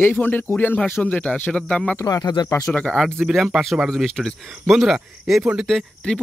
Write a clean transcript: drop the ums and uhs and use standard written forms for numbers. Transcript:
এই ফোনটির Korean version যেটা, সেটার দাম মাত্র 8500 টাকা, 8 GB RAM, 512 GB storage. বন্ধুরা, এই ফোনটিতে ট্রিপল